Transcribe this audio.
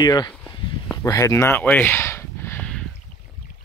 Here, we're heading that way.